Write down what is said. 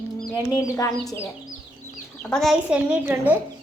എണ്ണിയിട്ട് കാണിച്ചു തരാം. അപ്പോൾ ഗൈസ്, എണ്ണിയിട്ടുണ്ട്.